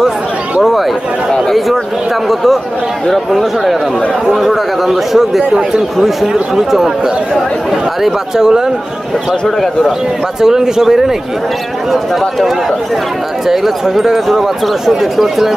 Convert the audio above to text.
বড় ভাই, এই জোড়াটার দাম কত? জোড়া 1500 টাকা দাম ভাই। 1500 টাকা দাম। দর্শক দেখতে পাচ্ছেন খুবই সুন্দর, খুবই চমৎকার। আর এই বাচ্চাগুলান? 600 টাকা জোড়া। বাচ্চাগুলান কি সব এরে নাকি? না, বাচ্চা অন্যটা। আচ্ছা, এগুলো 600 টাকা জোড়া বাচ্চা। দর্শক দেখতে পাচ্ছেন।